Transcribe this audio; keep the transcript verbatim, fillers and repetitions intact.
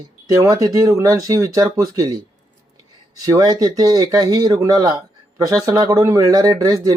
तेव्हा तेथील रुग्णांशी विचारपूस केली. शिवाय तेथे एकाही रुग्णाला प्रशासनाकडून मिळणारे ड्रेस.